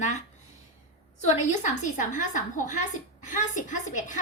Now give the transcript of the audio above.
นะ ส่วนอายุ 34 35 36 50 50 51